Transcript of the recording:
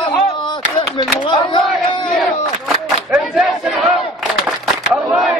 الله يحمي المؤيد. الله يحميك الجيش الحر. الله.